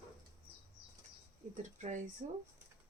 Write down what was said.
ಇದ್ರ ಪ್ರೈಸು.